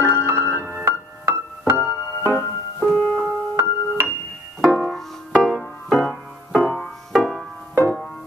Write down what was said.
(no speech)